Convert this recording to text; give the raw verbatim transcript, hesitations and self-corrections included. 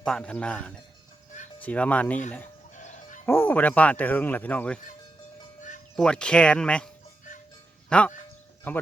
ป้านคันนาแหละ สีประมาณนี้แหละ โอ้บ่ได้ป้านแต่เฮิงแหละพี่น้องเอ้ย ปวดแขนไหม เนาะ